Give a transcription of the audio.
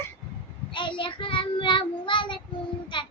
তাইলে এখন আমরা মোবাইল দেখবো।